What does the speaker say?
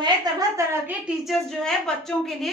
है तरह तरह के टीचर्स जो है बच्चों के लिए।